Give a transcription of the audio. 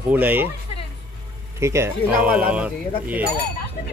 फूल है ये, ठीक है। और ये।